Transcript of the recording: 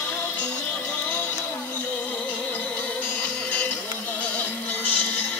朋友，我们都是。